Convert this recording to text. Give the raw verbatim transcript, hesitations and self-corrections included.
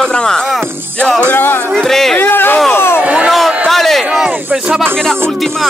Otra más. Otra más. Tres, dos, uno, dale. Pensaba que era última.